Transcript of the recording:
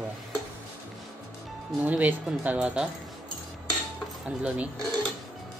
నూనె వేసుకున్న తర్వాత అందులోని.